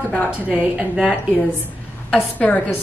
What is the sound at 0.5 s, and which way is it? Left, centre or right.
Speech, centre.